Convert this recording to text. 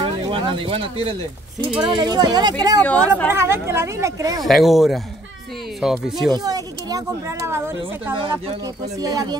La iguana, tírele. Sí, por eso le digo, yo le creo, por esa vez que la vi, le creo. Segura. Sí. Sos oficiosa. Me dijo de que quería comprar lavadora y secadora porque pues sí, ella viene.